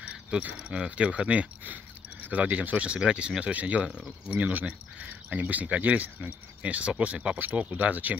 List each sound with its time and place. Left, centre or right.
0.4 s speech: right
3.0 s speech: centre; by 8.2 s right